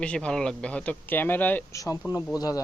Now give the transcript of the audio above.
বেশি ভালো লাগবে। হয়তো ক্যামেরায় সম্পূর্ণ বোঝা যায়।